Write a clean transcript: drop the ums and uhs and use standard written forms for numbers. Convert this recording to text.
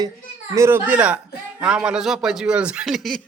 निरोप दिला, आम्हाला झोपायची वेळ झाली.